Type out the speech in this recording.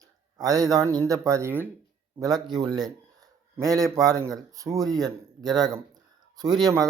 அதை தான் இந்த பதிவில் விளக்கியுள்ளேன். மேலே பாருங்கள், சூரியன் கிரகம். சூரிய.